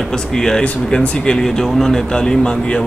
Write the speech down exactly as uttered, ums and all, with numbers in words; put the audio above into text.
की है। इस वैकेंसी के लिए जो उन्होंने तालीम मांगी है।